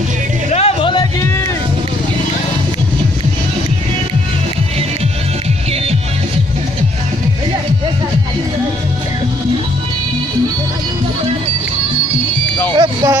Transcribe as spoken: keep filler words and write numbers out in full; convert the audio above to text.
जय भोले की।